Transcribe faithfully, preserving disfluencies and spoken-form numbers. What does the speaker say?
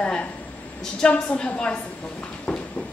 There. And she jumps on her bicycle.